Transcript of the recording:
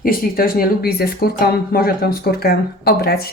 Jeśli ktoś nie lubi ze skórką, może tą skórkę obrać.